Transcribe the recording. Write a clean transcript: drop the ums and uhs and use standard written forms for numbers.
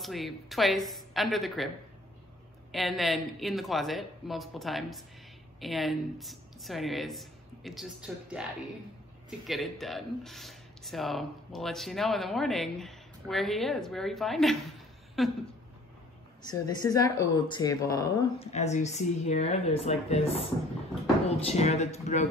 Asleep twice under the crib and then in the closet multiple times. And so anyways, it just took Daddy to get it done. So we'll let you know in the morning where he is, where we find him. So this is our old table. As you see here, there's like this old chair that's broken.